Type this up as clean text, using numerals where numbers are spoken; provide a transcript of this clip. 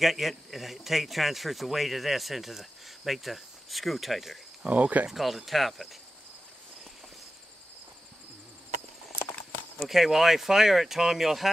It transfers the weight of this into the, make the screw tighter. Oh, okay. It's called a tappet. Okay, while I fire it, Tom, you'll have